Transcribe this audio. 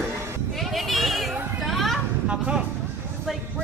Vinny's, duh. How come? Like,